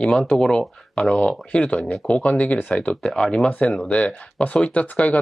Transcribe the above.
今のところ、ヒルトンにね、交換できるサイトってありませんので、そういった使い方